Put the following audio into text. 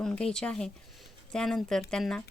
घ्यायचे आहे. त्यानंतर त्यांना.